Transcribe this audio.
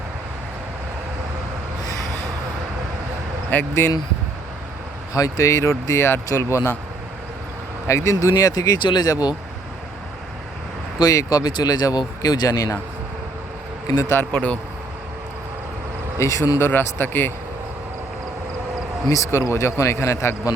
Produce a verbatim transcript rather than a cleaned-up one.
একদিন হয়তো এই রোড দিয়ে আর চলবো না, একদিন দুনিয়া থেকেই চলে যাব। কই কবে চলে যাব কেউ জানি না, কিন্তু তারপরেও এই সুন্দর রাস্তাকে মিস করব যখন এখানে থাকবো না।